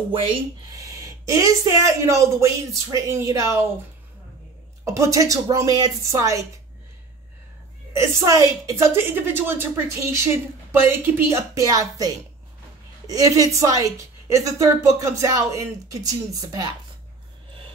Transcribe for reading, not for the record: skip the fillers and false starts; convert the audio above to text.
Away is that, you know, the way it's written, you know, a potential romance, it's like, it's up to individual interpretation, but it could be a bad thing if it's like, if the third book comes out and continues the path.